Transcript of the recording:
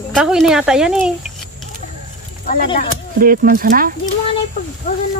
Kahoy na yata yan eh. Wala na. Diit man sana. Hindi mo nga na ipag... Ano.